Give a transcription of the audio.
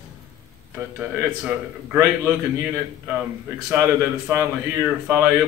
But it's a great looking unit. I'm excited that it's finally here, finally